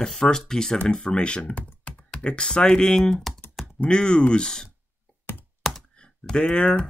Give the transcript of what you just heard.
The first piece of information. Exciting news. There